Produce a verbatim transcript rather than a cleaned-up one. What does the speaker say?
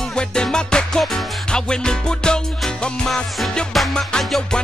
Where them a take up, and when me put down, but mass with your bama and your one.